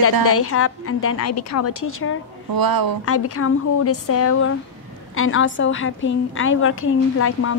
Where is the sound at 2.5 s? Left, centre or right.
Right.